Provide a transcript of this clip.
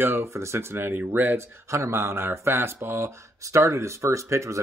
Go for the Cincinnati Reds. 100-mile-an-hour fastball. Started his first pitch was a